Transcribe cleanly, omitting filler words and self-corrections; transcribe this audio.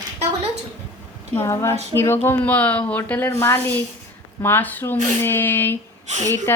তাহলেও চলবে। বাবা, কিরকম হোটেলের মালিক, মাশরুম নেই, এইটা।